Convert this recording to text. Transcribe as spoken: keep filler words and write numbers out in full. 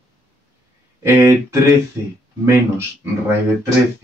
Eh, trece menos raíz de trece.